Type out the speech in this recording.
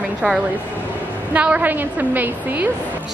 Charlie's. Now we're heading into Macy's.